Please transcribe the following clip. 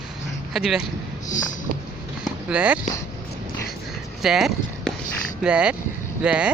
Hadi ver. Ver. Ver. Ver. Ver.